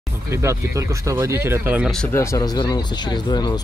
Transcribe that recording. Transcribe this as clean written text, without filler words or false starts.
Так, ребятки, только что водитель этого Мерседеса развернулся через двойную.